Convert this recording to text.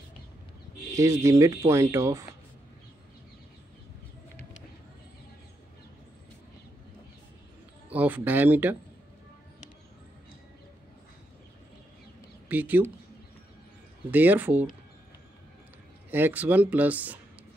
is the midpoint of diameter PQ. Therefore, x1 plus